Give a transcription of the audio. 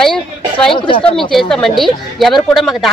స్వయం కృషితో మేము చేస్తామండి. ఎవరు కూడా మాకు.